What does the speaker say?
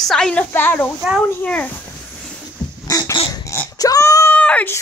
Sign of battle down here. Charge!